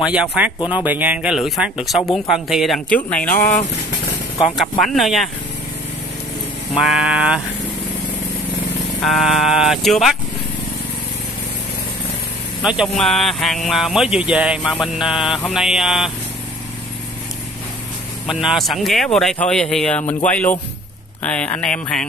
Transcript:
Mà dao phát của nó bề ngang cái lưỡi phát được 64 phân, thì đằng trước này nó còn cặp bánh nữa nha, mà chưa bắt. Nói chung hàng mới vừa về mà mình hôm nay mình sẵn ghé vô đây thôi thì mình quay luôn. Anh em hàng.